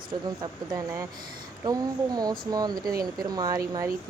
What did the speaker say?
பேசுகிறதும் தப்பு தானே. ரொம்ப மோசமாக வந்துட்டு ரெண்டு பேரும் மாறி மாறி.